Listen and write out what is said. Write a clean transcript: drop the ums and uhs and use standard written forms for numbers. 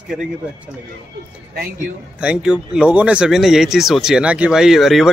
करेंगे तो अच्छा लगेगा। Thank you. Thank you. लोगों ने सभी ने यही चीज़ सोची है ना कि भाई रिवर।